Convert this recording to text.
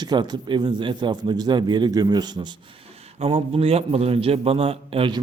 Çıkartıp evinizin etrafında güzel bir yere gömüyorsunuz. Ama bunu yapmadan önce bana Ercüment